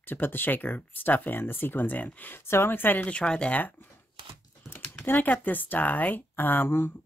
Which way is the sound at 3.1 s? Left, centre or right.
Centre.